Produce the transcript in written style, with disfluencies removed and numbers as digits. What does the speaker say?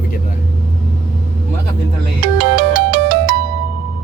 ไปกินอะไร เหมือนกับริมทะเล